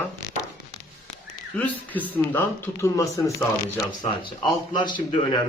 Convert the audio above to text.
Üst kısımdan tutunmasını sağlayacağım sadece. Altlar şimdi önemli.